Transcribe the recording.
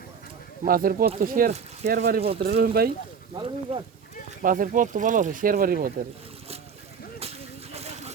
মাছের পথ তো শেয়ার বাড়ির পথ রে রহিম ভাই, মাছের পথ তো ভালো আছে, শেয়ার বাড়ির পথের।